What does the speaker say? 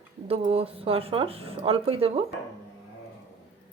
দেবো সোয়া সস, অল্পই দেবো।